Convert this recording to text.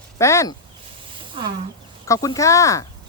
แป้น ขอบคุณค่ะ